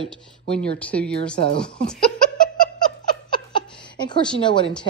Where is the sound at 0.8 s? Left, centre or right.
Centre.